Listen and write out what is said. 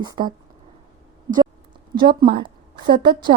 दिसतात. जपमाळ सतत.